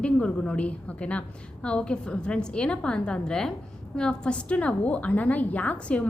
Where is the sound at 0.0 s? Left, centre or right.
Centre.